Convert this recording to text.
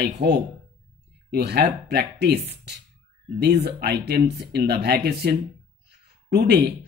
I hope you have practiced these items in the vacation. Today